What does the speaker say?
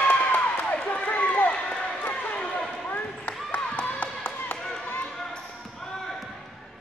Hey, good teamwork. Good teamwork, Bree.